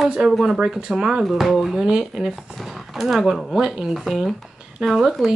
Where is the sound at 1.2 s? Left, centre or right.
Centre.